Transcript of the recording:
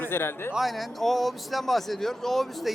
Herhalde. Aynen o obüsten bahsediyoruz. O obüs de